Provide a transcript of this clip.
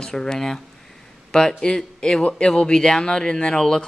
Password right now. But it will be downloaded and then it'll look.